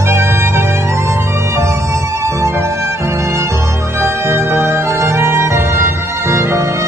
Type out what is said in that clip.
(no speech)